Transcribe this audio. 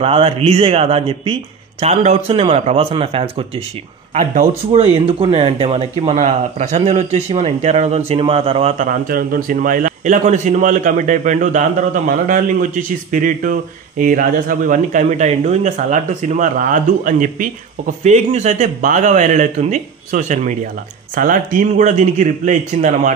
రాదా, రిలీజే కాదా అని చెప్పి చాలా డౌట్స్ ఉన్నాయి మన ప్రభాస్ అన్న ఫ్యాన్స్కి వచ్చేసి. ఆ డౌట్స్ కూడా ఎందుకున్నాయంటే మనకి మన ప్రశాంత్ నీల్ వచ్చేసి మన ఎన్టీఆర్ అన్నతో సినిమా, తర్వాత రామ్ చరణ్తో సినిమా, ఇలా కొన్ని సినిమాలు కమిట్ అయిపోయిండు. దాని తర్వాత మన డార్లింగ్ వచ్చేసి స్పిరిట్, ఈ రాజాసాబు ఇవన్నీ కమిట్ అయ్యిండు. ఇంకా సలార్ 2 సినిమా రాదు అని చెప్పి ఒక ఫేక్ న్యూస్ అయితే బాగా వైరల్ అవుతుంది సోషల్ మీడియాలో. సలార్ టీం కూడా దీనికి రిప్లై ఇచ్చిందన్నమాట.